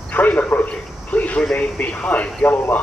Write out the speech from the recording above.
Train approaching. Please remain behind yellow line.